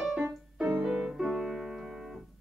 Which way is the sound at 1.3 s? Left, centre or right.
Centre.